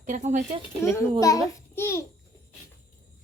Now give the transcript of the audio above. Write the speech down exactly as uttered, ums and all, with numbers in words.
কীরকম হয়েছে দেখুন বন্ধুরা।